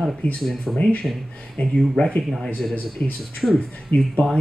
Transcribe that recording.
A piece of information and you recognize it as a piece of truth. You buy